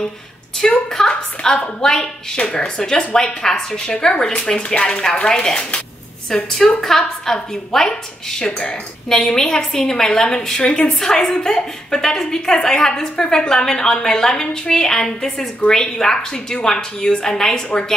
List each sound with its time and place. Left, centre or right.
0.6 s a woman's voice: centre
3.8 s a woman's voice: left